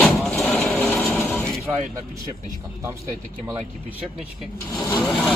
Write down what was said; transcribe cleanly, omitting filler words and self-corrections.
У нас виїжджають на підшипничках. Там стоять такі маленькі підшипнички. І вони.